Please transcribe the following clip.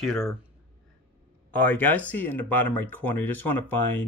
Computer. You guys see in the bottom right corner, you just want to find